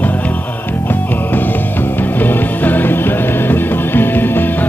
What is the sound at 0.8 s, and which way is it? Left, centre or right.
Music, left.